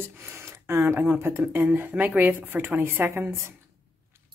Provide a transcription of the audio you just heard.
And I'm going to put them in the microwave for 20 seconds.